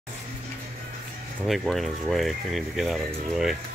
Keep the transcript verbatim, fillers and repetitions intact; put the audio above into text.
I think we're in his way. We need to get out of his way.